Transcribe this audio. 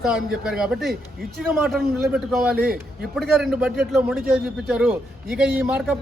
అని చెప్పారు కాబట్టి ఇచ్చిన మాటను నిలబెట్టుకోవాలి. ఇప్పటికే 2 బడ్జెట్లో మొండి చేయి చూపించారు. ఇక ఈ మార్కప్.